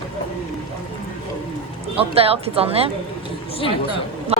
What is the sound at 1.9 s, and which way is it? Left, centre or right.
Speech, centre.